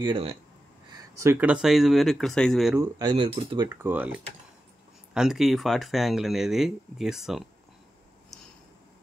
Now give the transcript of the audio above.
గీయడమే. So ఇక్కడ size వేరు, ఇక్కడ సైజు వేరు, అది మీరు గుర్తుపెట్టుకోవాలి. అందుకే ఈ 45 యాంగిల్ అనేది గీస్తాం.